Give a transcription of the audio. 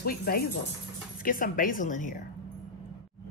Sweet basil. Let's get some basil in here.